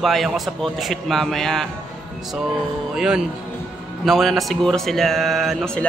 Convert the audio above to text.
Bayan ko sa photoshoot mamaya. So, yun. Nauna na siguro sila, no, sila.